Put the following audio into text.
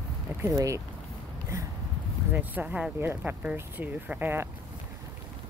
I could wait, because I still have the other peppers to fry up.